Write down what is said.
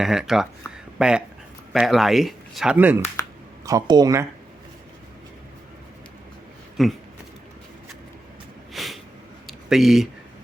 นะฮะ ก็แปะ แปะไหลชาร์จหนึ่ง ขอโกงนะ ตี